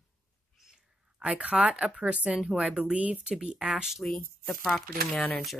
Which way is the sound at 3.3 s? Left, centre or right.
Centre.